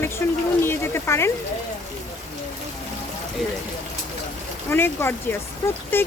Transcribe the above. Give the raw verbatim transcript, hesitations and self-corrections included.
কালেকশনগুলো নিয়ে যেতে পারেন। এই দেখেন। অনেক গর্জিয়াস প্রত্যেক।